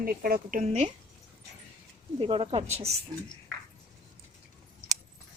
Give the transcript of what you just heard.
ఇక్కడ ఒకటి ఉంది, ఇది కూడా కట్ చేస్తాను.